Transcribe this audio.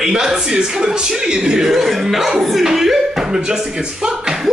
Nazi, it's kind of chilly in here. Nazi! Majestic as fuck.